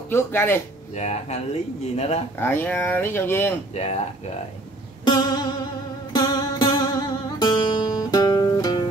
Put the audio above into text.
Trước ra đi. Dạ, hành lý gì nữa đó. À, Lý Giao Duyên. Dạ rồi.